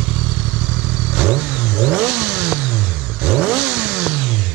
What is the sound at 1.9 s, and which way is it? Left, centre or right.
Vehicle, right.